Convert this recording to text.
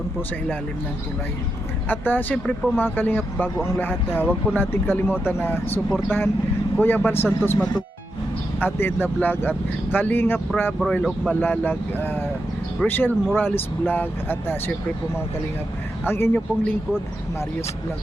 Po sa ilalim ng tulay. At siyempre po mga kalingap, bago ang lahat, wag po natin kalimutan na suportahan Kuya Val Santos Matu, Ate Edna Vlog at Kalingap Rab Royal of Malalag, Rochelle Morales Vlog at siyempre po mga kalingap, ang inyo pong lingkod, Marios Vlog.